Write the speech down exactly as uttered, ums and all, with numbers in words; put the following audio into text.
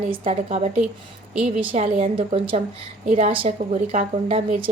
ఇస్తాడు. కాబట్టి ఈ విషయాలు యందు కొంచెం నిరాశకు గురి కాకుండా మీరు.